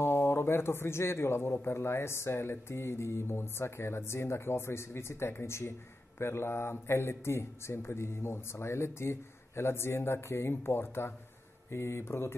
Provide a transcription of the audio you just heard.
Roberto Frigerio, lavoro per la SLT di Monza, che è l'azienda che offre i servizi tecnici per la LT, sempre di Monza. La LT è l'azienda che importa i prodotti.